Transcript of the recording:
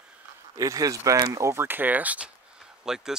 It has been overcast like this.